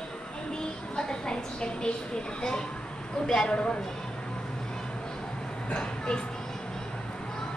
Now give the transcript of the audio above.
എന്റെ ഈ butterfly chicken taste ചെയ്തിട്ട് കൂട്ടുകാരോട് പറഞ്ഞു. ടേസ്റ്റ്.